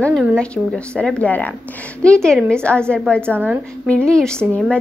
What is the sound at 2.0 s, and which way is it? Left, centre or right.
Speech, centre.